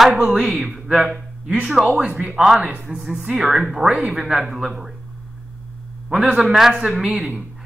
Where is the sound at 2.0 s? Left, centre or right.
Right.